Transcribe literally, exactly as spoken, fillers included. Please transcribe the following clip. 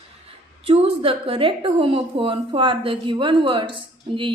Choose the correct homophone for the given words. म्हणजे.